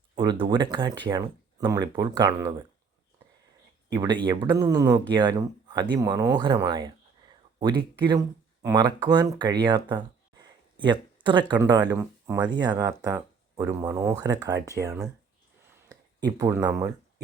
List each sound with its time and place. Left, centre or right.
0.2 s speech: centre
3.9 s speech: centre